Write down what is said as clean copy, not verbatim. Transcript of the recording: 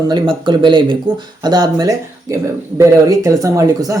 ಮಕ್ಕಳು ಬೆಳೆಯಬೇಕು. ಅದಾದಮೇಲೆ ಬೇರೆಯವರಿಗೆ ಕೆಲಸ ಮಾಡಲಿಕ್ಕೂ ಸಹ.